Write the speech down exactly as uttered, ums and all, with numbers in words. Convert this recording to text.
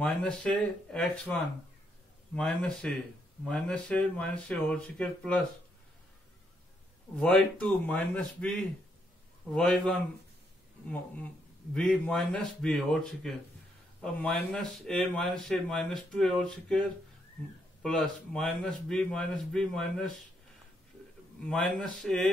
Minus a x one minus a minus a minus a whole square plus y two minus b y one b minus b whole square. अब minus a minus a minus two a whole square plus minus b minus b minus minus a.